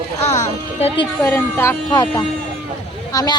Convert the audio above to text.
हा, तर तिथपर्यंत अख्खा आता आम्ही.